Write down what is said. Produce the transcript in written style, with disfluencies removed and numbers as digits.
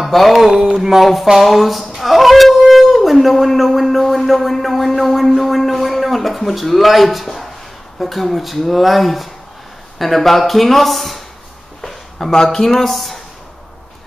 Abode, mofos. Oh, window, window, window, window, window, window, window, window, window. Look how much light. Look how much light. And the balquinos. A balquinos.